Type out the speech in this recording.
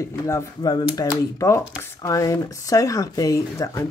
Love Rowanberry box. I'm so happy that I'm